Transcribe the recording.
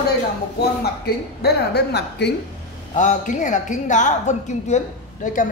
Đây là một con mặt kính, bếp này là bếp mặt kính. Kính này là kính đá vân kim tuyến. Đây.